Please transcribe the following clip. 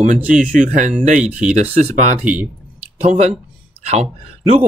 我们继续看类题的48题，通分。好，如果